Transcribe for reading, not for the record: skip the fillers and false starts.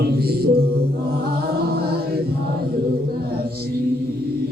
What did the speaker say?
তোমায় ভালোবাসি।